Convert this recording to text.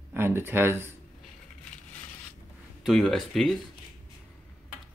And it has two USBs.